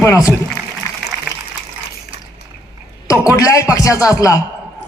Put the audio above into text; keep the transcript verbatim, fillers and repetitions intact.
पण असू दे, तो कुठल्याही पक्षाचा असला.